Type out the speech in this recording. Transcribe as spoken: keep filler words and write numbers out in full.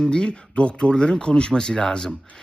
Değil, doktorların konuşması lazım.